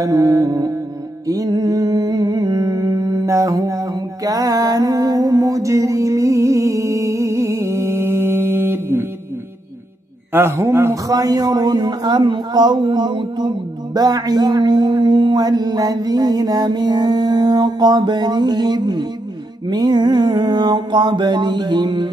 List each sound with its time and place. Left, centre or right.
0.0 s music: right
10.3 s a man's voice: right
11.1 s a man's voice: right
13.9 s speech: right